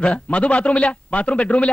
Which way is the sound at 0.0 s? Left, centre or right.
Left.